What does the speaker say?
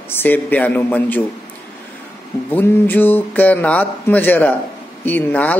ಸೇಬ್ಯಾನು ಮಂಜು. ಬುಂಜುಕನಾತ್ಮಜರ ಈ